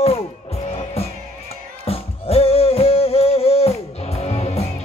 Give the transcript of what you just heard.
Hey, hey, hey, hey.